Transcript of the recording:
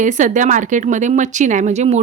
सध्या मार्केटमध्ये मच्छी नाही, म्हणजे.